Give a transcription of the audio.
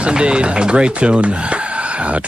Indeed. A great tune.